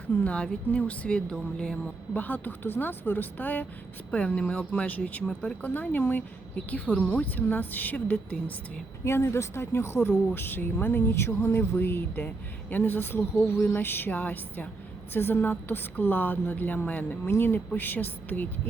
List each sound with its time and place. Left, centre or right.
0.3 s speech: centre
5.7 s speech: left
9.0 s speech: left